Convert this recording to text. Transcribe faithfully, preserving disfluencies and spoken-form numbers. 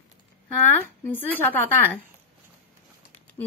啊？你是小捣蛋？你。